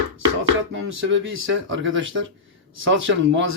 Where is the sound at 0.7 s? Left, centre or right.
Right.